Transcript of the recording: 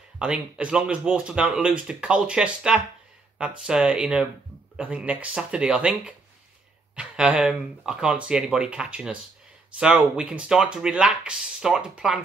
I think as long as Walsall don't lose to Colchester, that's I think next Saturday, I think. I can't see anybody catching us. So we can start to relax, start to plan.